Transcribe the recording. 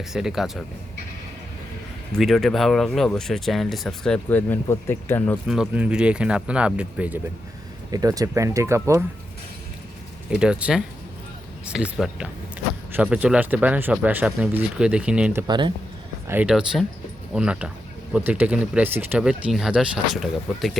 সাইডে কাজ হবে। ভিডিওটি ভালো লাগলে অবশ্যই চ্যানেলটি সাবস্ক্রাইব করে দেবেন। প্রত্যেকটা নতুন নতুন ভিডিও এখানে আপনারা আপডেট পেয়ে যাবেন। এটা হচ্ছে প্যান্টের কাপড়, এটা হচ্ছে স্লিভস পার্টটা। শপে চলে আসতে পারেন, শপে আসে আপনি ভিজিট করে দেখিয়ে নিয়ে নিতে পারেন। আর এটা হচ্ছে ওড়নাটা। প্রত্যেকটা কিন্তু প্রাইস ফিক্সড হবে 3700 টাকা প্রত্যেকটা।